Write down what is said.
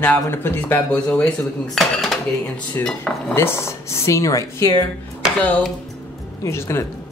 Now I'm gonna put these bad boys away so we can start getting into this scene right here. So you're just gonna